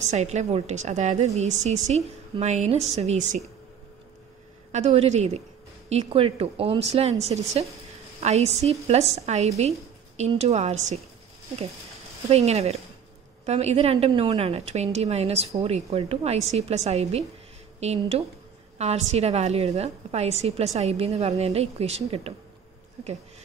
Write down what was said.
സൈഡിലെ വോൾട്ടേജ്, അതായത് VCC minus VC. അതൊരു രീതി. Equal to Ohm's law അനുസരിച്ച് IC plus IB into RC. Okay, അപ്പോൾ ഇങ്ങനെ വരും. അപ്പം ഇത് രണ്ടും നോണാണ്. 20 minus 4 equal to IC plus IB into Rസിയുടെ value എഴുതുക. അപ്പോൾ IC plus IB എന്ന് പറഞ്ഞതിന്റെ ഇക്വേഷൻ കിട്ടും. ഓക്കെ.